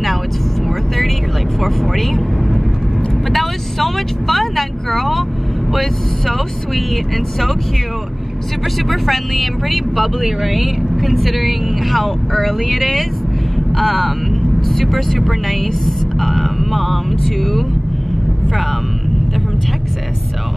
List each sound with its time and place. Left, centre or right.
0.7 s vehicle: centre
5.7 s speech: centre
8.8 s speech: centre